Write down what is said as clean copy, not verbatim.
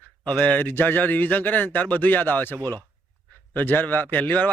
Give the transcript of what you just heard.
હવે જ્યારે જ્યારે રિવિઝન કરે ને ત્યારે બધું યાદ આવે છે, બોલો. તો જ્યારે પહેલી વાર.